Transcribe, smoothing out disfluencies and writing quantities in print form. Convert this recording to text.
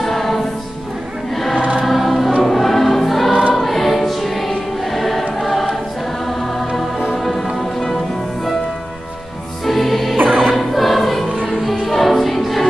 Now the world's a wintry paradise. See it floating through the.